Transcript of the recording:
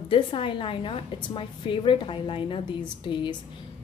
This eyeliner, it's my favorite eyeliner these days.